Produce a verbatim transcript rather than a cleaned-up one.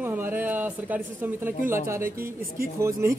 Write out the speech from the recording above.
हमारा सरकारी सिस्टम इतना क्यों लाचार है कि इसकी खोज नहीं।